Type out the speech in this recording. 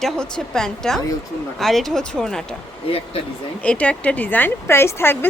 এটা হচ্ছে প্যান্টটা আর এটা হচ্ছে ওড়নাটা। এই একটা ডিজাইন, এটা একটা ডিজাইন। প্রাইস থাকবে।